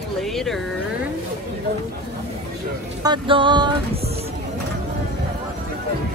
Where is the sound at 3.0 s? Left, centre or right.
Centre.